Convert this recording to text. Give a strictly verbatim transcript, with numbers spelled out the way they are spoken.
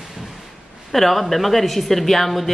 Però vabbè, magari ci serviamo.